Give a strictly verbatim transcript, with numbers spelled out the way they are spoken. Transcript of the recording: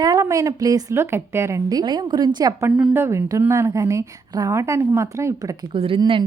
విశాలమైన ప్లేస్లో కట్టారండి. ఆలయం గురించి ఎప్పటి నుండో వింటున్నాను కానీ రావటానికి మాత్రం ఇప్పటికి కుదిరిందండి.